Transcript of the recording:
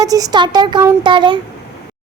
গেছি স্টার্টার কাউন্টারে।